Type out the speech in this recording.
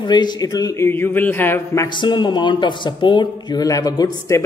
Ridge, you will have maximum amount of support, you will have a good stability.